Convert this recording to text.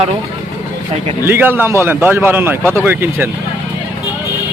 12 পাইকারি। লিগাল দাম বলেন, 10-12 নয়, কত করে কিনছেন?